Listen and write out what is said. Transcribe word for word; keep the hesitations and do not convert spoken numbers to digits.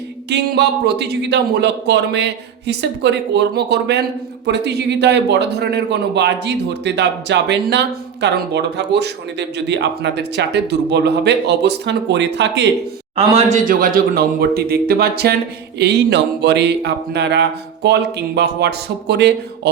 কিংবা প্রতিযোগিতামূলক কর্মে হিসেব করে কর্ম করবেন। প্রতিযোগিতায় বড় ধরনের কোনো বাজি ধরতে যাবেন না, কারণ বড় ঠাকুর শনিদেব যদি আপনাদের চার্টে দুর্বলভাবে অবস্থান করে থাকে। আমার যে যোগাযোগ নম্বরটি দেখতে পাচ্ছেন, এই নম্বরে আপনারা কল কিংবা হোয়াটসঅ্যাপ করে।